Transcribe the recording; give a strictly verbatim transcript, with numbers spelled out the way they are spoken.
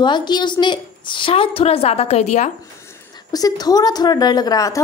हुआ कि उसने शायद थोड़ा ज़्यादा कर दिया, उसे थोड़ा थोड़ा डर लग रहा था।